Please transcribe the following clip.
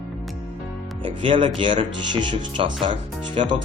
Jak wiele gier w dzisiejszych czasach, świat.